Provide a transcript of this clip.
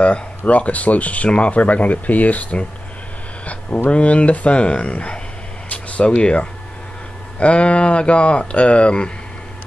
Rocket salutes and shoot them off. Everybody's gonna get pissed and ruin the fun. So yeah. I got